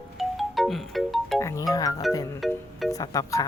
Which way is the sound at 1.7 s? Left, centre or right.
Centre.